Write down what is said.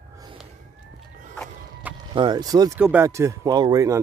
All right, so let's go back to, while we're waiting on